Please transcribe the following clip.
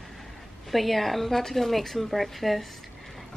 But yeah, I'm about to go make some breakfast.